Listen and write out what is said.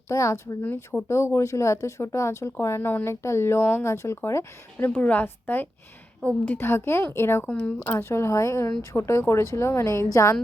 আঁচলটা উনি ছোটোও করেছিল, এত ছোটো আঁচল করে না, অনেকটা লং আঁচল করে, মানে পুরো রাস্তায় অবধি থাকে এরকম আঁচল হয়। ছোটোই করেছিল, মানে জান।